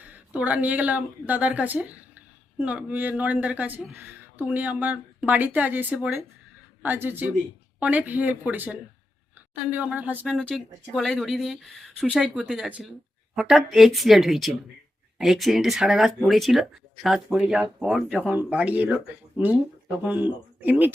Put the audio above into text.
তো ওরা নিয়ে গেলাম দাদার কাছে, নরেন্দার কাছে। তো উনি আমার বাড়িতে আজ এসে পড়ে আজ হচ্ছে অনেক হেল্প করেছেন। তাহলে আমার হাজব্যান্ড হচ্ছে গলায় দড়ি দিয়ে সুইসাইড করতে যাচ্ছিল। হঠাৎ অ্যাক্সিডেন্ট হয়েছিল। অ্যাক্সিডেন্টে সারা রাত পড়েছিল। সারা রাত পড়ে যাওয়ার পর যখন বাড়ি এলো নিয়ে, তখন এমনি।